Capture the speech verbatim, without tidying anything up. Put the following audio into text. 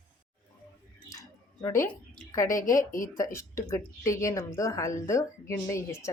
ನೋಡಿ, ಕಡೆಗೆ ಈ ತ ಇಷ್ಟು ಗಟ್ಟಿಗೆ ನಮ್ಮದು ಹಾಲ್ದು ಗಿಣ್ಣು ಎಷ್ಟು.